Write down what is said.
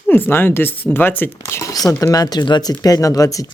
Не знаю, десь 20 см, 25 на 25.